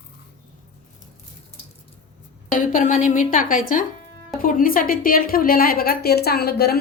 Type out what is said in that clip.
चवीप्रमाणे मीठ टाकायचं. फोडणीसाठी तेल ठेवलेलं आहे बघा, तेल चांगलं गरम.